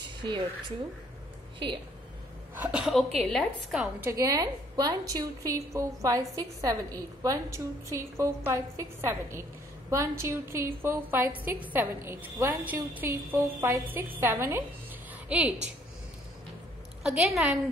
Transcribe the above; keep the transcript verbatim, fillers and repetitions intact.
Here to here. Okay, let's count again. one, two, three, four, five, six, seven, eight. one, two, three, four, five, six, seven, eight. one, two, three, four, five, six, seven, eight. one, two, three, four, five, six, seven, eight. eight. Again, I am